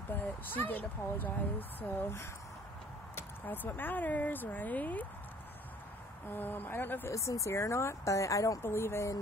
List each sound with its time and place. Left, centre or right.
0.1 s speech: left
6.2 s speech: left
7.1 s speech: left
8.6 s speech: left